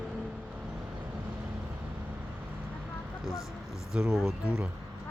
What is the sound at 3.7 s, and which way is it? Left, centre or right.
Music, centre.